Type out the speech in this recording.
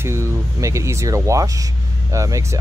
To make it easier to wash. Makes it